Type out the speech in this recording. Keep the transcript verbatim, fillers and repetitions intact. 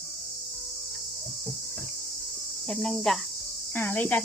แป๊บนึงจ้ะ อ่าเลยจ้ะ